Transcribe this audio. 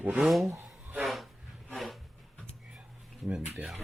으로 두면 돼요.